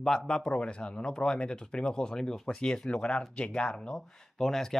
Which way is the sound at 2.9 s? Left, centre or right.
Left.